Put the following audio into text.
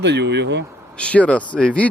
Даю його. Ще раз,